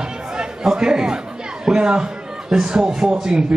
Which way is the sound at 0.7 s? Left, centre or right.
Right.